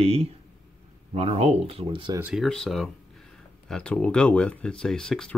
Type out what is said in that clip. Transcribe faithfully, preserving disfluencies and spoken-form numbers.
Runner holds is what it says here, so that's what we'll go with. It's a six three.